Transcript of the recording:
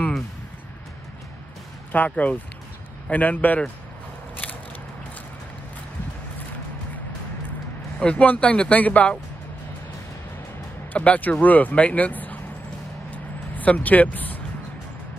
Tacos. Ain't nothing better. There's one thing to think about your roof maintenance. Some tips.